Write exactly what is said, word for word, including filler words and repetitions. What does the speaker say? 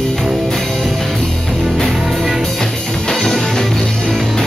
(no speech)